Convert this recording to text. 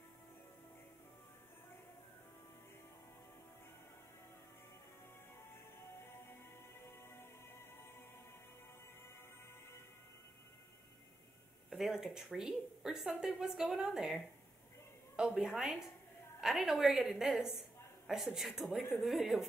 Are they like a tree or something? What's going on there? Oh, behind? I didn't know we were getting this. I should check the length of the video.